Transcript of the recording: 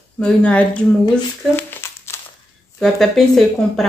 Meu hinário de música. Eu até pensei em comprar.